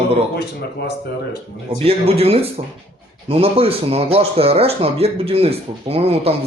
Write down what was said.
Наоборот. Ви хочете накласти арешт? Мене Об'єкт цікаво. будівництва? Ну, написано, накласти арешт на об'єкт будівництва. По-моєму, там.